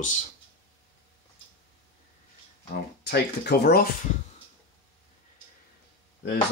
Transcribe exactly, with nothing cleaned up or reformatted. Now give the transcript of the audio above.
I'll take the cover off. There's